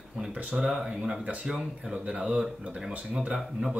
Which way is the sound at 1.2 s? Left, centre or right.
Right.